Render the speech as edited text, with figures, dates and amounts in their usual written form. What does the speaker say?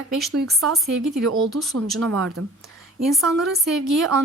5 duygusal sevgi dili olduğu sonucuna vardım. İnsanların sevgiyi